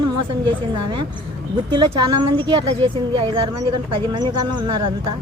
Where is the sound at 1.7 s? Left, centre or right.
Centre.